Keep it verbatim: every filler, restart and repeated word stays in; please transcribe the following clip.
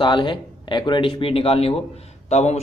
साल है, accurate speed निकालनी हो तब हम।